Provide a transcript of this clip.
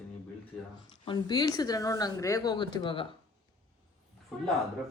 ಬೀಳ್ತೀಯಾ? ಅವ್ನು ಬೀಳ್ಸಿದ್ರೆ ನೋಡಿ, ನಂಗೆ ರೇಗ್ ಹೋಗುತ್ತೆ ಇವಾಗ. ಇಲ್ಲ ಅಂದ್ರೆ.